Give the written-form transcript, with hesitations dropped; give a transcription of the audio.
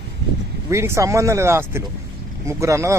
వీనికి సంబంధం లేదు ఆస్తిలో. ముగ్గురు అన్నదమ్ములు.